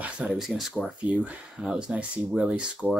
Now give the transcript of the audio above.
I thought he was going to score a few. It was nice to see Willie score.